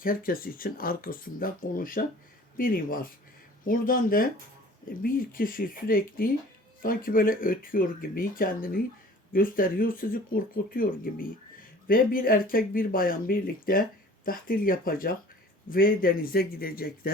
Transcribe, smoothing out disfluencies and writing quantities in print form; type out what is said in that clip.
Herkes için arkasında konuşan biri var. Buradan da bir kişi sürekli sanki böyle ötüyor gibi kendini gösteriyor, sizi korkutuyor gibi. Ve bir erkek bir bayan birlikte tatil yapacak ve denize gidecekler.